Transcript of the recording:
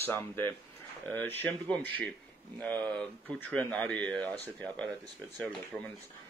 შემდგომში თუ ჩვენ არის ასეთი აპარატი სპეციალურად, რომელიც.